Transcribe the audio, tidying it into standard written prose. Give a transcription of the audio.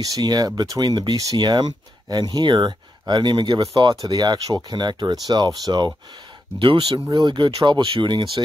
Between the BCM and here. I didn't even give a thought to the actual connector itself. So do some really good troubleshooting and say.